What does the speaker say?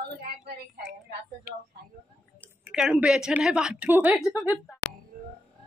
কারণ বিছানায় বাথরুম হয়ে যাবে।